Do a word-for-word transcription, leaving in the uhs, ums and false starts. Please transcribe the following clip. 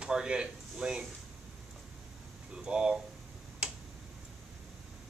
Target, link to the ball.